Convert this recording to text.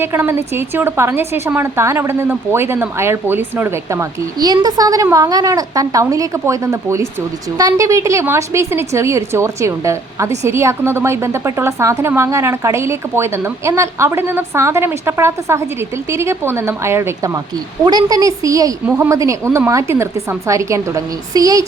ണമെന്ന് ചേച്ചിയോട് പറഞ്ഞ ശേഷമാണ് താൻ അവിടെ നിന്നും പോയതെന്നും അയാൾ പോലീസിനോട് വ്യക്തമാക്കി. എന്ത് സാധനം വാങ്ങാനാണ് താൻ ടൗണിലേക്ക് പോയതെന്ന് പോലീസ് ചോദിച്ചു. തന്റെ വീട്ടിലെ വാഷ് ബേസിന് ചെറിയൊരു ചോർച്ചയുണ്ട്, അത് ശരിയാക്കുന്നതുമായി ബന്ധപ്പെട്ടുള്ള സാധനം വാങ്ങാനാണ് കടയിലേക്ക് പോയതെന്നും എന്നാൽ അവിടെ നിന്നും സാധനം ഇഷ്ടപ്പെടാത്ത സാഹചര്യത്തിൽ തിരികെ പോന്നെന്നും അയാൾ വ്യക്തമാക്കി. ഉടൻ തന്നെ CI മുഹമ്മദിനെ ഒന്ന് മാറ്റി നിർത്തി സംസാരിക്കാൻ തുടങ്ങി. CI.